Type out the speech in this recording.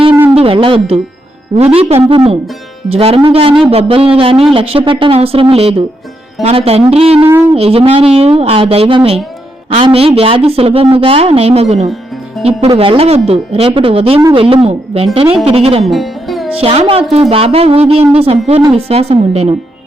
ముందు వెళ్ళవద్దు. ఊది పంపుము. జ్వరము గాని బొబ్బలను గాని లక్ష్యపెట్టనవసరము లేదు. మన తండ్రిను యజమానియు ఆ దైవమే. ఆమె వ్యాధి సులభముగా నయమగును. ఇప్పుడు వెళ్ళవద్దు. రేపటి ఉదయము వెళ్ళుము. వెంటనే తిరిగిరమ్ము. శ్యామకు బాబా ఊదియందు సంపూర్ణ విశ్వాసం ఉండెను.